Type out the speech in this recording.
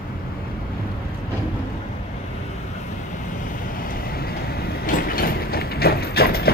(no speech)